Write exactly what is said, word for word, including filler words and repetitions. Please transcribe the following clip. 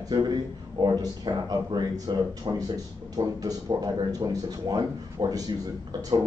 Activity, or just can I upgrade to twenty-six, twenty, the support library twenty-six one, or just use a, a totally